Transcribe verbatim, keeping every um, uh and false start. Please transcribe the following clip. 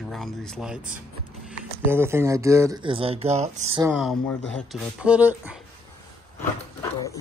Around these lights. The other thing I did is I got some, where the heck did I put it? But